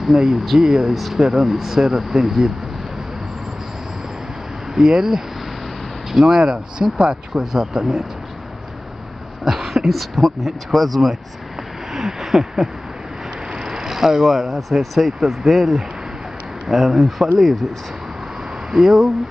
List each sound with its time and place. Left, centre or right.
0.2 s speech: centre
4.8 s speech: right
6.1 s speech: centre
6.4 s speech: right
7.5 s speech: centre
9.4 s a sound: centre
9.8 s speech: centre
11.9 s a sound: centre
13.5 s speech: right; by 15.6 s centre
16.6 s speech: centre
18.7 s speech: centre